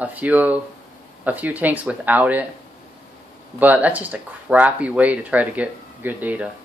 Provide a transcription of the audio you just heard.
A few tanks without it, but that's just a crappy way to try to get good data.